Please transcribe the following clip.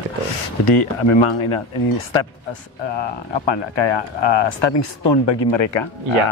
Gitu. Jadi memang ini step apa kayak stepping stone bagi mereka.